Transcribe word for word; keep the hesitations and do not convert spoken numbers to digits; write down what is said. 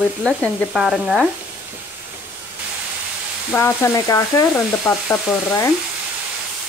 வீட்டில் செஞ்சு பாருங்கள். வாசனைக்காக ரெண்டு பட்டை போடுறேன்.